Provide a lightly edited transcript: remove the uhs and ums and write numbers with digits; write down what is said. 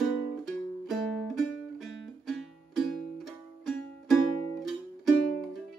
(no speech)